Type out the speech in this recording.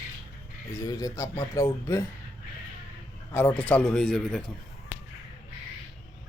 এই যে ওইটা তাপমাত্রা উঠবে আর অটো চালু হয়ে যাবে। দেখুন।